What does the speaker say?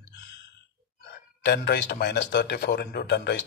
10 raised to minus 34 into 10 raised.